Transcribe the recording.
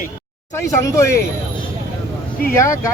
सांगतोय की या.